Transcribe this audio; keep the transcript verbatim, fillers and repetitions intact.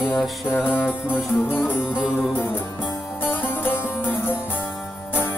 Yaşatmış oldu.